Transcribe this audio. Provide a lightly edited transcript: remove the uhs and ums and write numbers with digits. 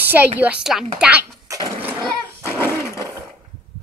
Show you a slam dunk.